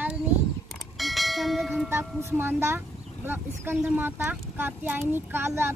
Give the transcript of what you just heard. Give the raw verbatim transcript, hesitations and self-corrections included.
Chandraghanta, Kushmanda, Skanda Mata, Katyayani, Kala.